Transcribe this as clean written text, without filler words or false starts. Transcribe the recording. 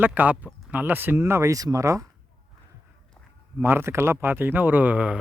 நல்ல காப்பு, நல்ல சின்ன வயசு மரம். மரத்துக்கெல்லாம் பார்த்தீங்கன்னா ஒரு